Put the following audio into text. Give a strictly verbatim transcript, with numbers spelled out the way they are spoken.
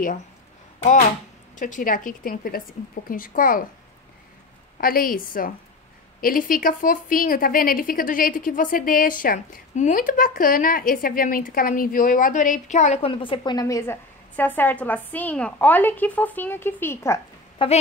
Ó, ó, deixa eu tirar aqui que tem um pedacinho, um pouquinho de cola. Olha isso, ó. Ele fica fofinho, tá vendo? Ele fica do jeito que você deixa. Muito bacana esse aviamento que ela me enviou. Eu adorei, porque olha quando você põe na mesa, você acerta o lacinho, olha que fofinho que fica. Tá vendo?